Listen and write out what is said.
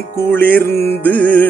குளிர்ந்து.